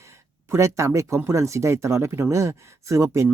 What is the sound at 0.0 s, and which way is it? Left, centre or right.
Speech, right.